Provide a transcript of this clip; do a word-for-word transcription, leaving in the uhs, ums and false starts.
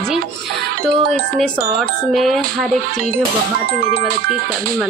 जी। तो इसने शॉर्ट्स में हर एक चीज़ में बहुत ही मेरी मदद की, कभी मना।